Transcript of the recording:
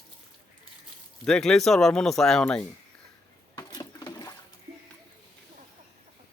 দেখলেই চড়বার মনে চায় নাই।